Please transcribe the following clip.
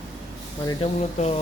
মানে এটা মূলত।